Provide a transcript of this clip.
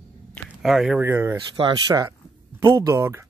All right, here we go, guys. Flash shot. Bulldog.